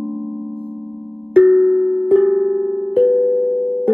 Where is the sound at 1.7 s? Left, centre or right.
Right.